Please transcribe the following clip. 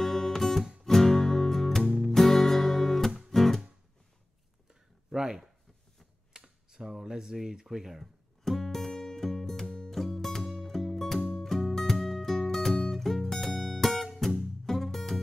Right, so let's do it quicker.